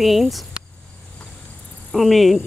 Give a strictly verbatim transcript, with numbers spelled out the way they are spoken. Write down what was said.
Beans. I mean,